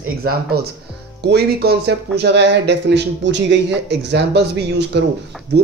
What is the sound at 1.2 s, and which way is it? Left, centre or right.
Speech, right.